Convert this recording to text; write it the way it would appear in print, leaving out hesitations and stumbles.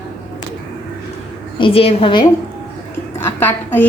এই যে এভাবে কাট।